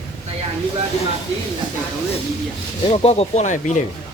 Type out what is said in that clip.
တရားနီးပါးဒီမှာပြင်း20 30ပြီးပြီ။ အဲ့မှာကိုကကိုပေါ့လိုက်ပြီးနေပြီ။